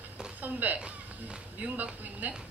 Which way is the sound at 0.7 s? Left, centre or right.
Right.